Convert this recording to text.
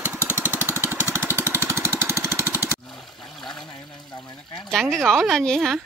Chặn cái gỗ lên vậy hả?